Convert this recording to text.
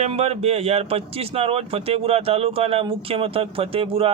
September 2025ના રોજ ફતેપુરા તાલુકાના મુખ્ય મથક ફતેપુરા.